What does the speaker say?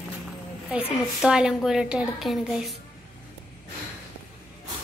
Guys മൊത്തം അലങ്കോലിട്ട് എടുക്കുകയാണ് guys.